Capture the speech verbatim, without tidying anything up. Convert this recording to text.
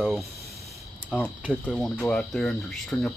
So I don't particularly want to go out there and string up.